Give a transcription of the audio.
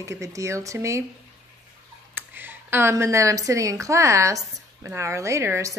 Of a deal to me. And then I'm sitting in class an hour later or so.